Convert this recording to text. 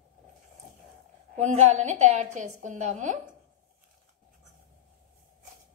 ఉండ్రాలని తయారు చేసుకుందాము.